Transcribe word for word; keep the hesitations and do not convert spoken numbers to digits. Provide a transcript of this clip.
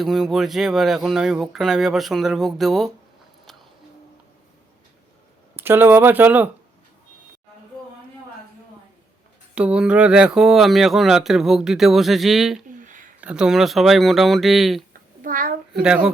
ঘুমিয়ে পড়েছে। এবার এখন আমি ভোগটা নামিয়ে আবার সন্ধ্যার ভোগ দেবো। চলো বাবা চলো। তো বন্ধুরা দেখো, আমি এখন রাতের ভোগ দিতে বসেছি। তা তোমরা সবাই মোটামুটি দেখো।